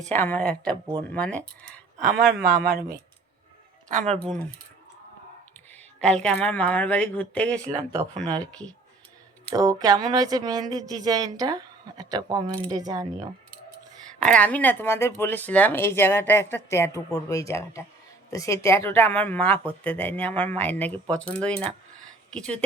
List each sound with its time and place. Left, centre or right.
0.1 s speech: centre
2.4 s a woman's voice: centre
2.6 s speech: right
4.2 s speech: centre
5.7 s speech: centre
7.8 s speech: right
8.4 s speech: centre
9.6 s a woman's voice: centre
14.2 s speech: centre